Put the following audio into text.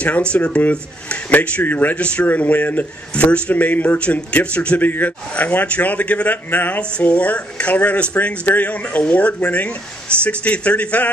Town Center booth. Make sure you register and win First and Main Merchant gift certificate. I want you all to give it up now for Colorado Springs' very own award-winning 6035.